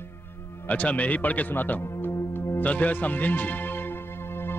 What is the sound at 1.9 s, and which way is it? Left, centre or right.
Music, left.